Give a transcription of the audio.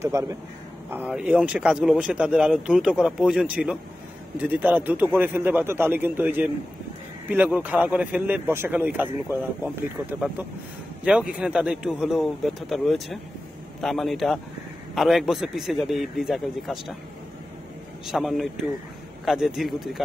পারবে। আর এই অংশের কাজগুলো অবশ্যই তাদের আরো দ্রুত করা প্রয়োজন ছিল। যদি তারা দ্রুত করে ফেলতে পারতো তাহলে কিন্তু ওই যে পিলারগুলো খাড়া করে ফেললে বর্ষাকালে ওই কাজগুলো করা কমপ্লিট করতে পারতো। যাই হোক, এখানে তাদের একটু হলেও ব্যর্থতা রয়েছে, তার মানে এটা আরো এক বছর পিছিয়ে যাবে এই ব্রিজ আকারের যে কাজটা, সামান্য একটু কাজের ধীর গতির।